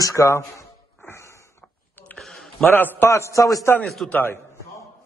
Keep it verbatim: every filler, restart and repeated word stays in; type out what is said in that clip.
Maras, patrz, cały stan jest tutaj.